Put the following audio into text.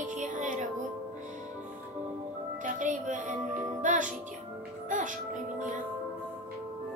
ئێرە بوو تقریبا باشی تیا باشە، عەیبی نییە.